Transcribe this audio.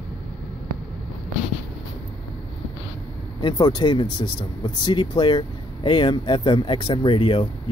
Infotainment system with CD player, AM, FM, XM radio,